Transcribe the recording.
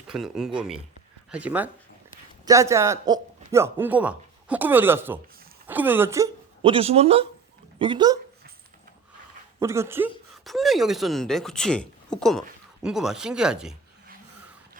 싶은 운곰이. 하지만 짜잔! 어? 야, 운곰아, 후꾸미 어디 갔어? 후꾸미 어디 갔지? 어디 숨었나? 여기 있나? 어디 갔지? 분명히 여기 있었는데, 그치? 후꾸마, 운곰아, 신기하지?